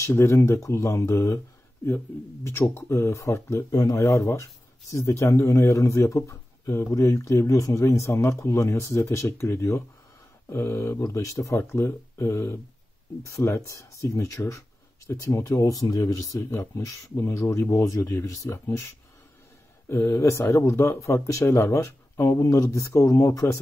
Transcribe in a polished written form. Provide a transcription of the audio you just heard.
Kişilerin de kullandığı birçok farklı ön ayar var. Siz de kendi ön ayarınızı yapıp buraya yükleyebiliyorsunuz ve insanlar kullanıyor. Size teşekkür ediyor. Burada işte farklı flat, signature, işte Timothy Olson diye birisi yapmış. Bunu Rory Bosio diye birisi yapmış. Vesaire. Burada farklı şeyler var. Ama bunları Discover More.